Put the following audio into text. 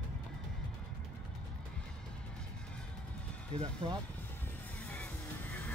Hear that prop?